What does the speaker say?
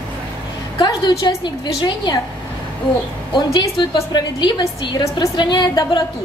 Каждый участник движения, он действует по справедливости и распространяет доброту.